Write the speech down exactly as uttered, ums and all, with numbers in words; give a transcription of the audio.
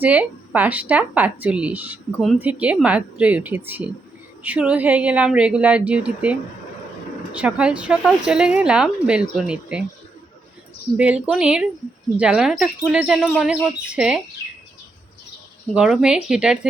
যে পাঁচটা পাঁচচল্লিশ, ঘুম থেকে মাত্রই উঠেছি। শুরু হয়ে গেলাম রেগুলার ডিউটিতে। সকাল সকাল চলে গেলাম বেলকনিতে। বেলকনির জানালাটা খুলে যেন মনে হচ্ছে গরমের হিটার।